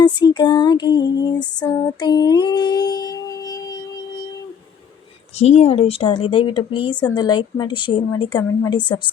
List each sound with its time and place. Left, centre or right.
0.0 s female singing: centre
5.4 s speech: left